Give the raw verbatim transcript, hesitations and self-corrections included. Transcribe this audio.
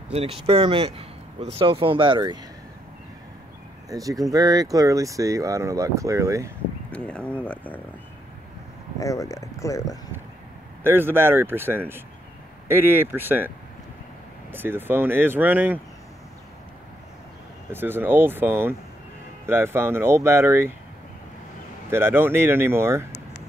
An experiment with a cell phone battery. As you can very clearly see, well, I don't know about clearly. Yeah, I don't know about clearly. There we go, clearly. There's the battery percentage, eighty-eight percent. See, the phone is running. This is an old phone that I found an old battery that I don't need anymore.